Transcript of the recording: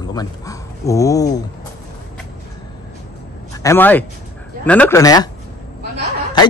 Của mình. Ồ. Em ơi, nó nứt rồi nè. Thấy.